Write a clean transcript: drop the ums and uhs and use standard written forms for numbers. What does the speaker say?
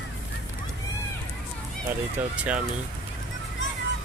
আর এটা হচ্ছে আমি।